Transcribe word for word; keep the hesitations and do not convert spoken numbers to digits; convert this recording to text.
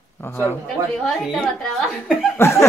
Ajá. Solo el frijol sí. Estaba trabajando.